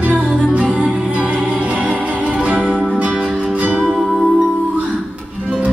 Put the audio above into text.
Another man. Ooh.